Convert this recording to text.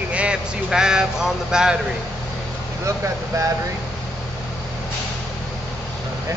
Amps you have on the battery. You look at the battery. It